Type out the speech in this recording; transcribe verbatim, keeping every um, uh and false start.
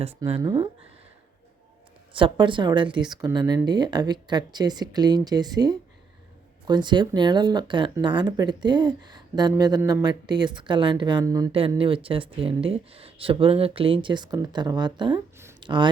చేస్తున్నాను. చప్పటి చావడాలు తీసుకున్నానండి. అవి కట్ చేసి క్లీన్ చేసి కొంచెంసేపు నీళ్ళల్లో నానబెడితే దాని మీద ఉన్న మట్టి, ఇసుక లాంటివి ఏమన్నా ఉంటే అన్నీ వచ్చేస్తాయండి. శుభ్రంగా క్లీన్ చేసుకున్న తర్వాత.